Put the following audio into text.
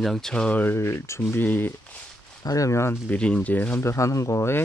김장철 준비하려면 미리 이제 선별하는 거에.